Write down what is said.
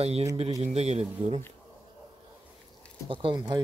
Ben 21 günde gelebiliyorum. Bakalım.